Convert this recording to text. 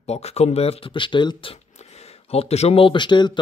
Buck-Konverter bestellt. Hatte schon mal bestellt,